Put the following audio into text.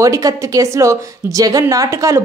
కోడికత్తి కేసులో జగన్ నాటకాలు.